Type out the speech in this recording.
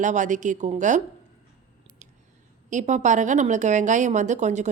வதக்கிக்கோங்க. இப்போ பாருங்கள், நம்மளுக்கு வெங்காயம் வந்து கொஞ்சம்.